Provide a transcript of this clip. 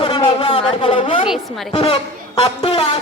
ஐயா அவர்களையும் ஃபேஸ் மறைக்கும். திரு அப்துல்.